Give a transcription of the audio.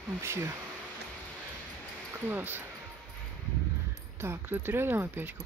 Вообще. Класс. Так, тут рядом опять.